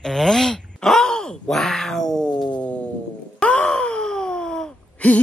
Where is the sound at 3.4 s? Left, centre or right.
Left.